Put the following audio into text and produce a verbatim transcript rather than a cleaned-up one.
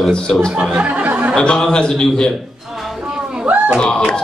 it's, so it's fine. My mom has a new hip. Oh.